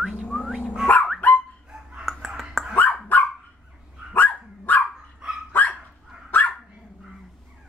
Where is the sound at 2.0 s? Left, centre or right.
Centre.